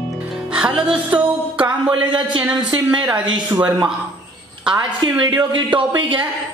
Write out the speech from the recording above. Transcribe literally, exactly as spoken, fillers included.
Hello दोस्तों, काम बोलेगा चैनल से मैं राजेश वर्मा। आज की वीडियो की टॉपिक है।